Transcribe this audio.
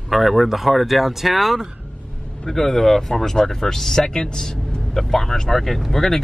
All right, we're in the heart of downtown. We're gonna go to the farmer's market for a second. The farmer's market. We're gonna